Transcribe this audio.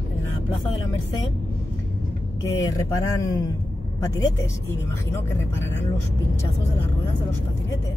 En la Plaza de la Merced, que reparan patinetes, y me imagino que repararán los pinchazos de las ruedas de los patinetes.